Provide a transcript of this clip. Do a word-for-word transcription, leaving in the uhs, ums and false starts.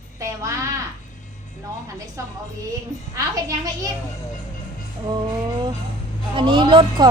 แต่ว่าน้องหันได้ซ่อมเอาเองเอาเห็นยังไม่อีก โอ้ อันนี้รถของ